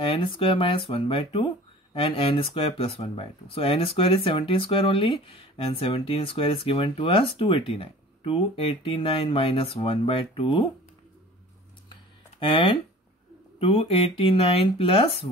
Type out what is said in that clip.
N square minus 1 by 2 and n square plus 1 by 2. So n square is 17 square only, and 17 square is given to us 289. 289 minus 1 by 2 and 289 plus